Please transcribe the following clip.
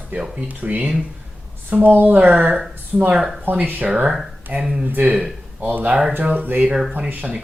Between smaller sooner punisher and a larger later punisher.